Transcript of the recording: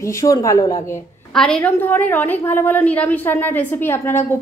ভীষণ ভালো লাগে। আর এরম ধরনের অনেক ভালো ভালো নিরামিষ রান্নার রেসিপি আপনারা।